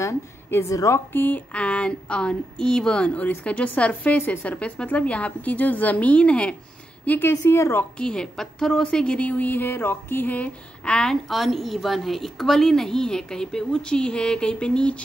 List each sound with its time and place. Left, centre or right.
0.7 s a woman's voice: left
1.1 s speech: left
1.5 s a woman's voice: centre
7.1 s a woman's voice: left
8.0 s a woman's voice: centre
11.2 s a woman's voice: centre